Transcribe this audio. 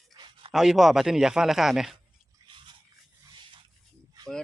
เอาอีพ่อบัดนี้อยากฟังราคาไหม เปิด